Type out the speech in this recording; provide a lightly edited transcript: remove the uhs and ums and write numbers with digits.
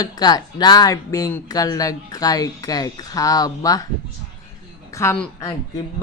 จะได้เป็นกำลังใจแก่ชาวบ้าน คำอธิบ